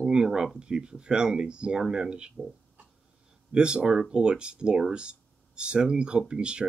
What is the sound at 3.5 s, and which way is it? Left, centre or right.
Speech, centre.